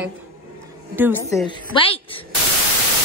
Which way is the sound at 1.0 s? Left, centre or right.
Centre.